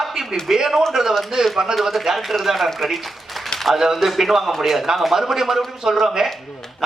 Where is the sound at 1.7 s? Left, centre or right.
Centre.